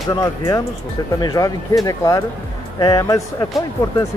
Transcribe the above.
19 anos, você também jovem, Kenny, é claro. Mas qual a importância